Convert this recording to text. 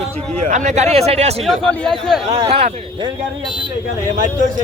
আপনার গাড়ি এ সাইডে আসিল। খারাপ। গাড়ি।